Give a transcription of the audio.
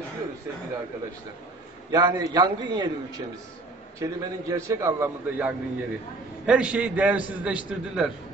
Yaşıyoruz sevgili arkadaşlar. Yani yangın yeri ülkemiz. Kelimenin gerçek anlamında yangın yeri. Her şeyi değersizleştirdiler.